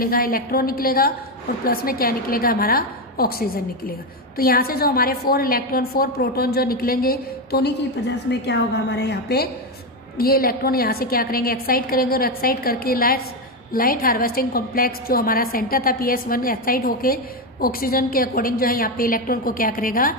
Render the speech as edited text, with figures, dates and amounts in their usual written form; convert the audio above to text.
Electron निकलेगा और plus में क्या निकलेगा हमारा ऑक्सीजन निकलेगा। तो यहाँ से जो हमारे 4 इलेक्ट्रॉन 4 प्रोटॉन जो निकलेंगे तो उन्हीं की प्रेजेंस में क्या होगा हमारे यहाँ पे ये इलेक्ट्रॉन यहाँ से क्या करेंगे, एक्साइट करेंगे और एक्साइट करके light harvesting complex जो हमारा सेंटर था PS1 excite होके ऑक्सीजन के अकॉर्डिंग जो है यहाँ पे इलेक्ट्रॉन को क्या करेगा,